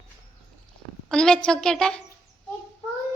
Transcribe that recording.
ഒന്ന് വെച്ചോക്കേട്ടെ.